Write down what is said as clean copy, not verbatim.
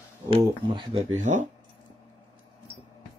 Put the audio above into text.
ومرحبا بها.